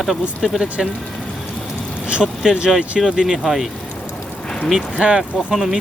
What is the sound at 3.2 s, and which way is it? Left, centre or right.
Speech, centre.